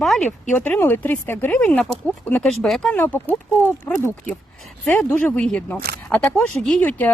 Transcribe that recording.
Балів і отримали 300 гривень на покупку, на кешбека на покупку продуктів. Це дуже вигідно. А також діють.